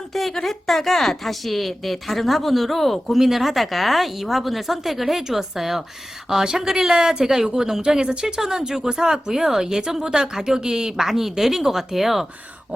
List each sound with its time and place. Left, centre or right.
0.1 s a sound: centre
0.4 s speech: centre
3.1 s speech: centre
6.4 s a woman's voice: right
6.7 s a woman's voice: centre; by 8.4 s right
8.4 s a woman's voice: centre